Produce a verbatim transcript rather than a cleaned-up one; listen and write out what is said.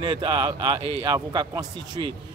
Avoka konstitye.